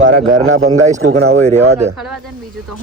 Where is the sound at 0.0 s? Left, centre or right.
Right.